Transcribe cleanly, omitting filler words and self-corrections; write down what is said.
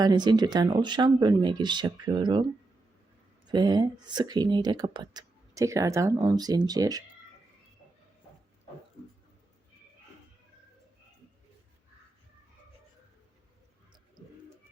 Tane zincirden oluşan bölüme giriş yapıyorum ve sık iğne ile kapattım. Tekrardan 10 zincir.